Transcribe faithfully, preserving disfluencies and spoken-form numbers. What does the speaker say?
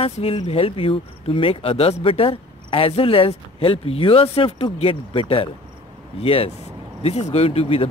Will help you to make others better as well as help yourself to get better. Yes, this is going to be the